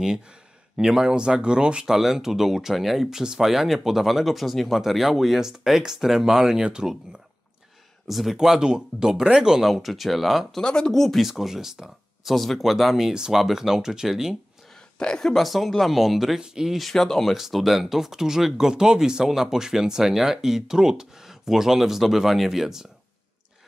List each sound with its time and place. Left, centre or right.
0.7 s speech: centre
1.9 s speech: centre
8.1 s speech: centre
8.4 s speech: centre
10.6 s speech: left
10.9 s speech: centre
11.2 s speech: centre
12.3 s speech: centre
15.0 s a woman's voice: centre
15.3 s speech: centre
16.3 s speech: centre
16.9 s speech: centre